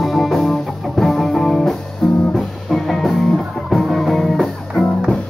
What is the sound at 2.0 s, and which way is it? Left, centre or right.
Music, centre.